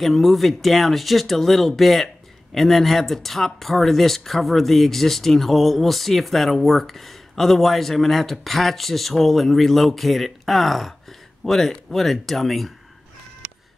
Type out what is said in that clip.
Can move it down. It's just a little bit, and then have the top part of this cover the existing hole. We'll see if that'll work. Otherwise, I'm going to have to patch this hole and relocate it. Ah, what a dummy.